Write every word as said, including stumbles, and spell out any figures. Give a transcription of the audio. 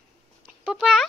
Papa.